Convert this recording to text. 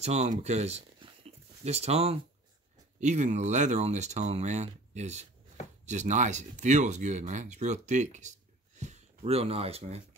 Tongue, because this tongue, even the leather on this tongue, man, is just nice. It feels good, man. It's real thick. It's real nice, man.